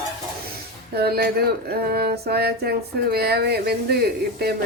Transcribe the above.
അതുപോലെ ഇത് soya chunks വെന്ത് കിട്ടിയ.